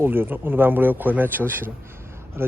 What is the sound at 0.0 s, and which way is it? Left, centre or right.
Speech, centre.